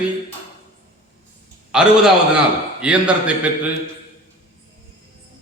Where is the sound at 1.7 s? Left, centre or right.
Centre.